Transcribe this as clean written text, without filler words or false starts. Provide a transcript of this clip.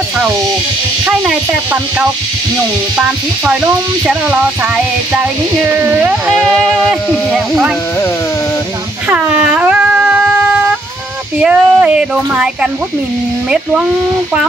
thảu. Khay ꞌnị ꞌtẹ păn cáu nhủng păn thí khỏi ꞌlốm sia lo lo sai chaư ꞌnhính ơi. Hả ơi, ꞌpi ơi, đôm ai căn bút mỉn mết ꞌluống ꞌquám